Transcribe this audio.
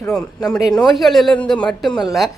நம்முடைய நோய்களிலிருந்து மட்டுமல்ல,